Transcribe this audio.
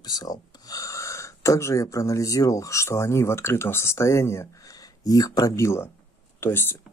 Писал. Также я проанализировал, что они в открытом состоянии и их пробило. То есть.